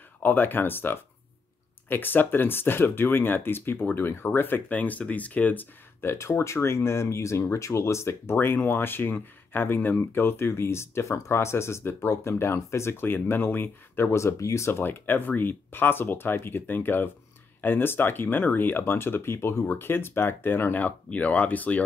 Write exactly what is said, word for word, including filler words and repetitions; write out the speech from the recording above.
all that kind of stuff. Except that instead of doing that, these people were doing horrific things to these kids, that torturing them, using ritualistic brainwashing, having them go through these different processes that broke them down physically and mentally. There was abuse of like every possible type you could think of. And in this documentary, a bunch of the people who were kids back then are now, you know, obviously are.